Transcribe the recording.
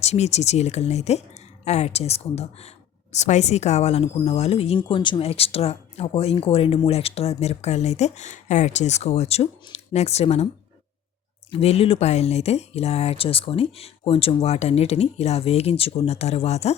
పచ్చిమిర్చి చీలికలను అయితే యాడ్ చేసుకుందాం. స్పైసీ కావాలనుకున్న వాళ్ళు ఇంకొంచెం ఎక్స్ట్రా ఇంకో 2-3 ఎక్స్ట్రా మిరపకాయలను అయితే యాడ్ చేసుకోవచ్చు. నెక్స్ట్ మనం వెల్లుల్లిపాయలను అయితే ఇలా యాడ్ చేసుకొని కొంచెం వాటన్నిటిని ఇలా వేగించుకున్న తర్వాత.